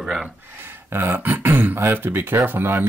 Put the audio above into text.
Program. I have to be careful now. I'm